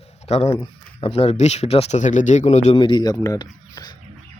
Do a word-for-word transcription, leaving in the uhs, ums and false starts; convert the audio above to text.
কারণ আপনার বিশ ফিট রাস্তা থাকলে যে কোনো জমিরই আপনার।